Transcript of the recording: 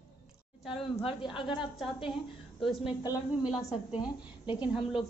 चारों में भर दिया। अगर आप चाहते हैं तो इसमें कलर भी मिला सकते हैं, लेकिन हम लोग।